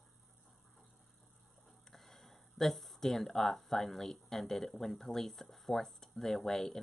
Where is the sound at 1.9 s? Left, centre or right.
Centre.